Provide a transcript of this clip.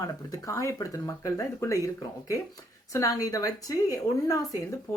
அவமானப்படுத்தி காயப்படுத்தின மக்கள் தான் இதுக்குள்ள இருக்கிறோம். ஓகே, ஸோ நாங்கள் இதை வச்சு ஒன்னா சேர்ந்து.